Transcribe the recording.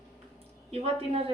ಇವತ್ತಿನ.